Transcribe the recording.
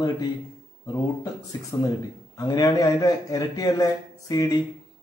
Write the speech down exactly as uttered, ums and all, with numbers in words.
കിട്ടി? Root six എന്ന് കിട്ടി. അങ്ങനെയാണെങ്കിൽ അതിന്റെ ഇരട്ടിയല്ലേ സി ഡി?